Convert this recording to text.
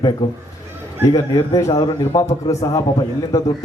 ಬೇಕು. ಈಗ ನಿರ್ದೇಶ ಆದರೂ ನಿರ್ಮಾಪಕರು ಸಹ ಪಾಪ ಎಲ್ಲಿಂದ ದುಡ್ಡು.